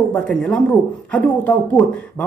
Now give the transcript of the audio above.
Bat kan ïalam ruh haduh uta u pud ba.